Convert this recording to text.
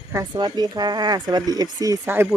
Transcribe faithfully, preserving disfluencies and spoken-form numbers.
ค่ะสวัสดีค่ะ สวัสดี เอฟ ซี สายบุญ